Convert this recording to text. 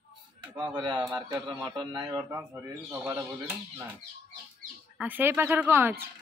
କ'ଣ କରିବା, ମାର୍କେଟରେ ମଟନ୍ ନାହିଁ ବର୍ତ୍ତମାନ, ସରିଯାଇଛି, ସବୁଆଡ଼େ ବୁଲିଲୁ, ନାହିଁ। ଆଉ ସେଇ ପାଖରେ କ'ଣ ଅଛି?